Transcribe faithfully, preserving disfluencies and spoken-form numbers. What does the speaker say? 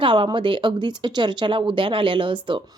गावामध्ये अगदीच चर्चेला उद्यान आलेलं असतं.